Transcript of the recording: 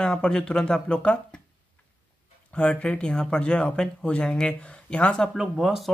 यहाँ पर जो तुरंत आप लोग का हार्ट रेट यहाँ पर जो है ओपन हो जाएंगे। यहाँ से आप लोग बहुत।